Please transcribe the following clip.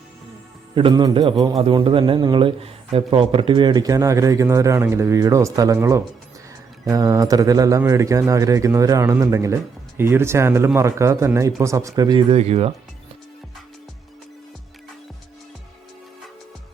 ഇടുന്നുണ്ട്. അപ്പോൾ അതുകൊണ്ട് തന്നെ നിങ്ങൾ പ്രോപ്പർട്ടി മേടിക്കാൻ ആഗ്രഹിക്കുന്നവരാണെങ്കിൽ, വീടോ സ്ഥലങ്ങളോ അത്തരത്തിലെല്ലാം മേടിക്കാൻ ആഗ്രഹിക്കുന്നവരാണെന്നുണ്ടെങ്കിൽ ഈ ഒരു ചാനൽ മറക്കാതെ തന്നെ ഇപ്പോൾ സബ്സ്ക്രൈബ് ചെയ്ത് വയ്ക്കുക.